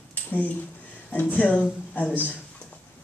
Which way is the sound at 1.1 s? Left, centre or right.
Left.